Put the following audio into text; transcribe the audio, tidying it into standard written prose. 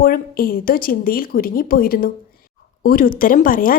ഏതോ ചിന്തയിൽ കുരുങ്ങിപ്പോയിരുന്നു. ഒരുത്തരം പറയാൻ.